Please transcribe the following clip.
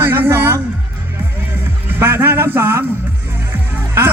นับ2 85นับ3